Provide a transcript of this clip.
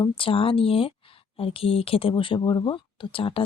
চা নিয়ে আর কি খেতে বসে পড়বো। তো চাটা।